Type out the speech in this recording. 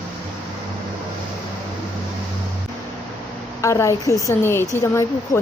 อะไรคือเสน่ห์ที่ทำให้ผู้คน